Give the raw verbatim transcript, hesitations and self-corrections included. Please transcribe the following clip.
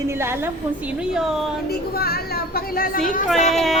Nila alam kung sino yon. Hindi ko maalam. Pakilala ka nga sa akin. Secret!